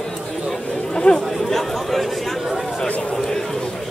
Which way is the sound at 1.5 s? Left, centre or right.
Centre.